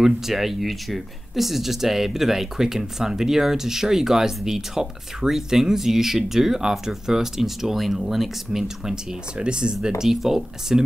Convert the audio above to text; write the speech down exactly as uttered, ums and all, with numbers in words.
Good day, YouTube. This is just a bit of a quick and fun video to show you guys the top three things you should do after first installing Linux Mint twenty. So this is the default Cinnamon.